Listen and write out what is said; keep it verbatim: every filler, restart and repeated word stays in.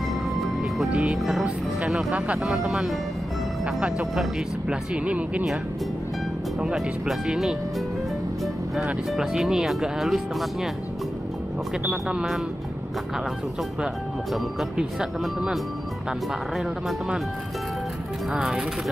Ikuti terus channel kakak teman-teman. Kakak coba di sebelah sini mungkin ya, atau enggak di sebelah sini. Nah, di sebelah sini agak halus tempatnya. Oke teman-teman, kakak langsung coba. Moga-moga bisa teman-teman, tanpa rel teman-teman. Nah, ini sudah.